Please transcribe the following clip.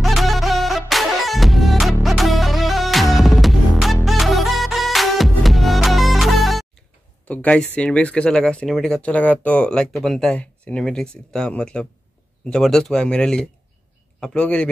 तो guys cinematics कैसा लगा? सिनेमेटिक अच्छा लगा तो लाइक तो बनता है। सिनेमेटिक्स इतना मतलब ज़बरदस्त हुआ है मेरे लिए, आप लोगों के लिए।